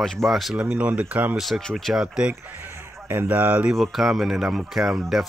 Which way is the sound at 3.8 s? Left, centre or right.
Centre.